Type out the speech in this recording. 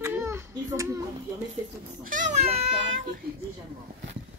Ils ont pu confirmer ses soupçons. La femme était déjà morte.